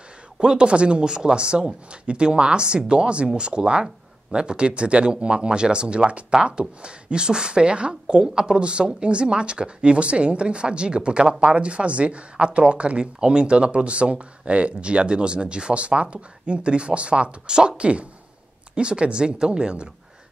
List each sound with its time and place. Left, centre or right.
0.4 s speech: right